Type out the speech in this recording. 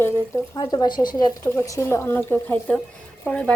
হয়ে যেত। হয়তো বা শেষে যতটুকু ছিল অন্য কেউ খাইতো। পরে।